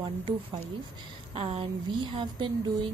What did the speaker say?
1 to 5, and we have been doing